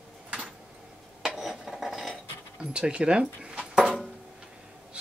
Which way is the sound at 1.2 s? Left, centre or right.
Centre.